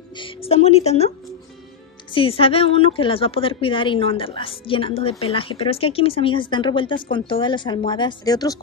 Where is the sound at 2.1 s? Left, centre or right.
Left.